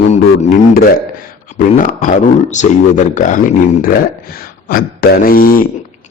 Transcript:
மூன்றோர் நின்ற அப்படின்னா அருள் செய்வதற்காக நின்ற அத்தனை.